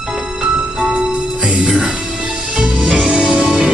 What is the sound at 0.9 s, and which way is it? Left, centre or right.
Music, right.